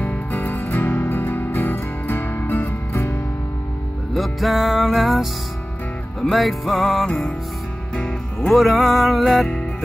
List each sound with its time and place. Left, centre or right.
0.0 s music: left
4.1 s music: centre
6.3 s music: centre
7.9 s music: centre